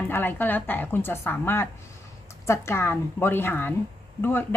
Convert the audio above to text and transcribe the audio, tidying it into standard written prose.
อะไรก็แล้วแต่คุณจะสามารถ จัดการบริหารด้วย